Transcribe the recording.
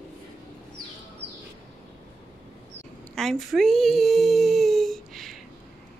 I'm free!